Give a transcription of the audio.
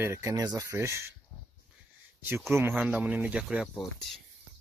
Bereke neza fresh, kiri kuri umuhanda munini ujya kuri airport.